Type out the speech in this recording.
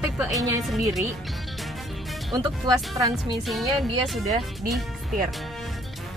Tipe E-nya sendiri, untuk tuas transmisinya dia sudah di setir.